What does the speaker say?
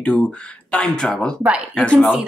Do time travel. Right, you can see